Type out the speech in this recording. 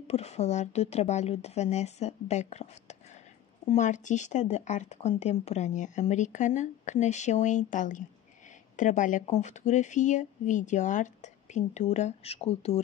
Por falar do trabalho de Vanessa Beecroft, uma artista de arte contemporânea americana que nasceu em Itália. Trabalha com fotografia, videoarte, pintura, escultura.